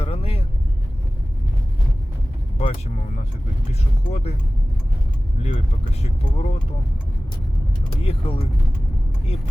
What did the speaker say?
Сторони. Бачимо, у нас ідуть пішоходи, лівий показчик повороту. Об'їхали і.